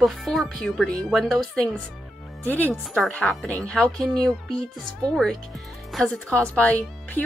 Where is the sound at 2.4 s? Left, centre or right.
Left.